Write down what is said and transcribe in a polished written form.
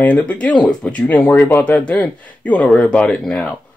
to begin with, but you didn't worry about that then. You want to worry about it now.